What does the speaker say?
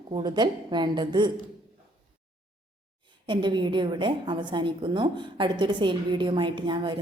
കൂടുതൽ വേണ്ടത്. എന്റെ വീഡിയോ ഇവിടെ അവസാനിക്കുന്നു. അടുത്തൊരു സെയിൽ വീഡിയോ ആയിട്ട് ഞാൻ വരും.